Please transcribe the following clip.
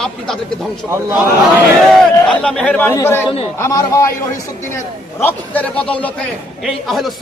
আপনি তাদেরকে ধ্বংস করে দেন। আল্লাহ মেহেরবানি করে আমার ভাই রহিসউদ্দিনের রক্তের বদৌলতে এই আহলে।